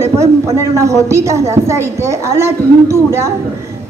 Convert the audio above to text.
Le pueden poner unas gotitas de aceite a la tintura.